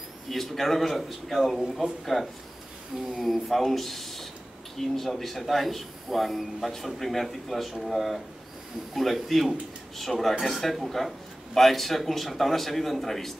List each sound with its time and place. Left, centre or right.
0.3 s speech: centre